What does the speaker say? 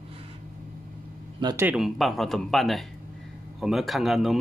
那这种办法怎么办呢？我们看看能不